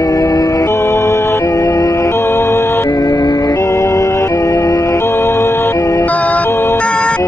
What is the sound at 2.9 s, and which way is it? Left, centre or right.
Music, left.